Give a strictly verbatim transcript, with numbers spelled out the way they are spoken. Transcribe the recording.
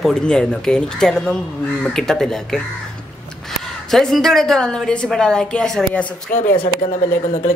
പൊടിഞ്ഞായിരുന്നു. Okay, എനിക്ക് ചിലതൊന്നും കിട്ടത്തില്ല. Okay, so ഇന്നത്തെ വീഡിയോ വീഡിയോസ് പെട്ടാ ലൈക്ക് ചെയ്യുക, ഷെയർ ചെയ്യുക, സബ്സ്ക്രൈബ് ചെയ്യുക, എടുക്കുന്ന ബെല്ലേക്ക് ഒന്ന് ക്ലിക്ക്.